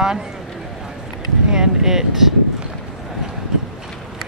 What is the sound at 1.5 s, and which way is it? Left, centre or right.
Speech, centre.